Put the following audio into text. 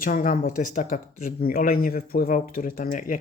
Ciągam, bo to jest taka, żeby mi olej nie wypływał, który tam jak